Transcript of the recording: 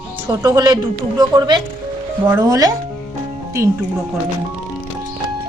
ছোট হলে দু টুকরো করবেন, বড় হলে 3 টুকরো করবেন।